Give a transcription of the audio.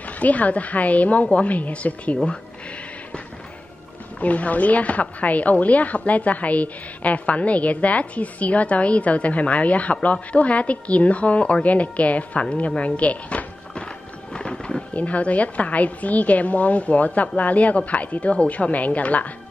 之後就係芒果味嘅雪條。然後呢一盒係，哦，呢一盒咧就係粉嚟嘅，第一次試咯，所以就淨係買咗一盒咯，都係一啲健康 organic 嘅粉咁樣嘅。然後就一大支嘅芒果汁啦，呢一個牌子都好出名㗎啦。